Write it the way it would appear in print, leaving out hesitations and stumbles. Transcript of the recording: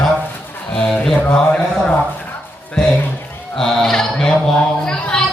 ครับเรียบร้อยแล้วสำหรับแต่ง แมวมอง